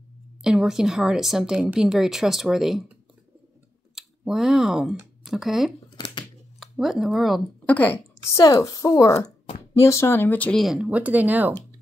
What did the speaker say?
And working hard at something, being very trustworthy. Wow. Okay. What in the world? Okay. So for Neal Schon and Richard Eden, what do they know?